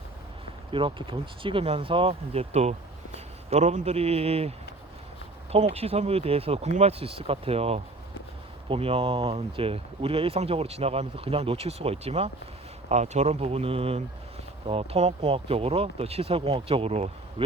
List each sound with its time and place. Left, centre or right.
0.7 s speech: right